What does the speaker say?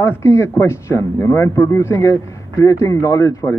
Asking a question, and creating knowledge for